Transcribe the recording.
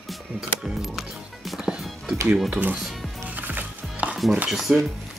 Вот такая вот. Такие вот у нас смарт-часы.